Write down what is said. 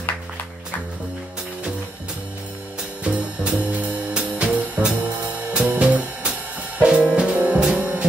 (no speech)